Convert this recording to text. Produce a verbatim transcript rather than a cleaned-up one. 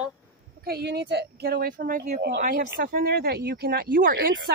Okay, you need to get away from my vehicle. I have stuff in there that you cannot. You are inside.